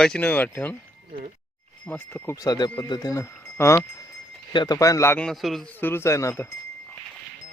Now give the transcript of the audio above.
व्हायची नाही वाटते हो ना. मस्त, खूप साध्या पद्धतीनं. हा, हे आता पाय लागणं सुरूच आहे ना आता.